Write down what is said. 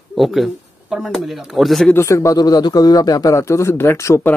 Okay, permanent मिलेगा आपको। और जैसे कि दोस्तों एक बात और बता दूं, कभी भी आप यहाँ पर आते हो तो डायरेक्ट शॉप पर।